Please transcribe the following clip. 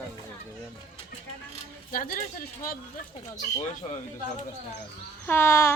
হ্যাঁ।